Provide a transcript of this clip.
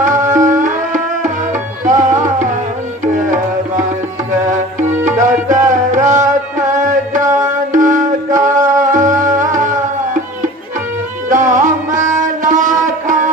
Dasharath Janaka Ram.